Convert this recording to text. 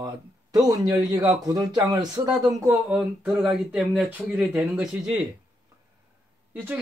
더운 열기가 구들장을 쓰다듬고 들어가기 때문에 축일이 되는 것이지, 이쪽에.